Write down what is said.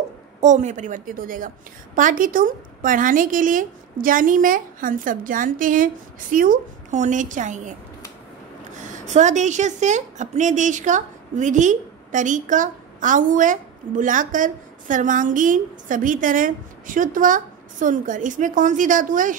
ओ में परिवर्तित हो जाएगा। पाठितुम पढ़ाने के लिए, जानी मैं हम सब जानते हैं, स्यु होने चाहिए। स्वदेशस्य अपने देश का, विधि तरीका, आहूय बुलाकर, सर्वांगीण सभी तरह, श्रुत्वा सुनकर। इसमें कौन सी धातु है?